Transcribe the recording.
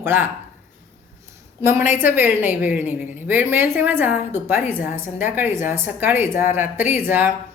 मोकळा. मग म्हणायचं वेळ नाही, वेळ नाही, वेळ नाही. वेळ मिळेल तेव्हा जा, दुपारी जा, संध्याकाळी जा, सकाळी जा, रात्री जा.